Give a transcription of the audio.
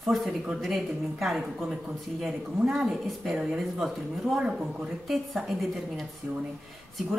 Forse ricorderete il mio incarico come consigliere comunale e spero di aver svolto il mio ruolo con correttezza e determinazione. Sicuramente.